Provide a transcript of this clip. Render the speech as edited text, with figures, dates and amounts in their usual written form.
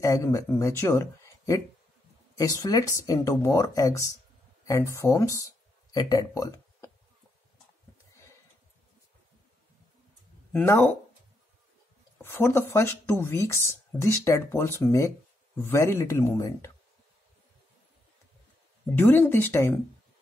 Egg mature, it exfoliates into more eggs and forms a tadpole. Now, for the first 2 weeks, these tadpoles make very little movement. During this time,